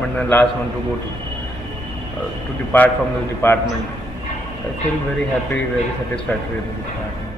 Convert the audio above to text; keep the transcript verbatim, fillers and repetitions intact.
And the last one to go to uh, to depart from the department. I feel very happy, very satisfactory in the department.